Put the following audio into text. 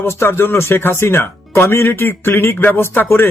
ব্যবস্থার জন্য Sheikh Hasina community clinic ব্যবস্থা করে।